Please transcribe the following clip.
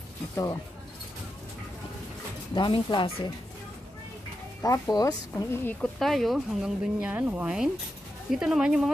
Ito. Daming klase. Tapos, kung iikot tayo hanggang dun yan, wine. Dito naman yung mga